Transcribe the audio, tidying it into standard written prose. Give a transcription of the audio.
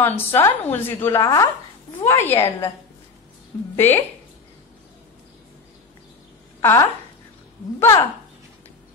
Consonne ونزيدو لها voyelle. B A ba.